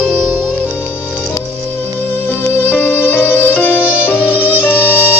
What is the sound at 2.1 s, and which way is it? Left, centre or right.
Music, left.